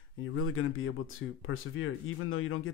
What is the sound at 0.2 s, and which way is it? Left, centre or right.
Speech, left.